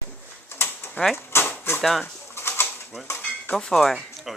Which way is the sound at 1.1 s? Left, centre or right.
Left.